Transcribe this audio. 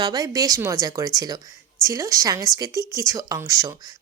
সবাই বেশ মজা করেছিল, ছিল সাংস্কৃতিক কিছু অংশ।